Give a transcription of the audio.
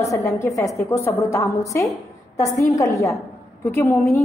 वसल्लम के फ़ैसले को सब्र तहम्मुल से तस्लीम कर लिया, क्योंकि मोमिनीन।